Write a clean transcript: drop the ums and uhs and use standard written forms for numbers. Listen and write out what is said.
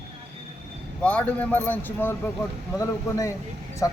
Ward మెంబర్ల నుంచి మొదలుకొని.